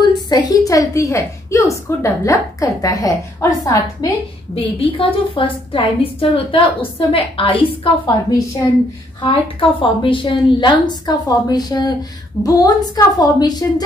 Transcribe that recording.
सही चलती है, ये उसको डेवलप करता है। और साथ में बेबी का जो फर्स्ट ट्राइमेस्टर होता है उस समय आईज का फॉर्मेशन, हार्ट का फॉर्मेशन, लंग्स का फॉर्मेशन, बोन्स का फॉर्मेशन।